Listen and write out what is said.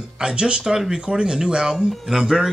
I just started recording a new album, and I'm very